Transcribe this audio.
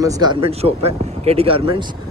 Garment shop है, केटी garments.